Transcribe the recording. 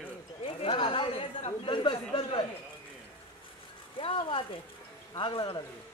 एक सिद्धार्थ भाई, सिद्धार्थ भाई। क्या बात है। आग लगा डाली।